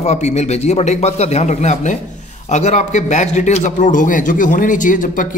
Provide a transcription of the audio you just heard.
आप ईमेल भेजिए। बट एक बात का ध्यान रखना है आपने, अगर आपके batch details upload हो गए हैं, जो कि होने नहीं चाहिए जब तक कि